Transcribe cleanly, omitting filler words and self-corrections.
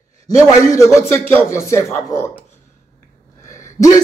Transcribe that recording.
Meanwhile, you dey go take care of yourself abroad. This.